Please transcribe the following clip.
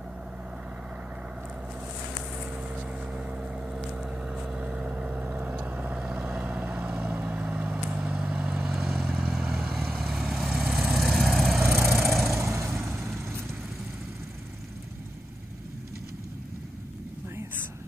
Nice.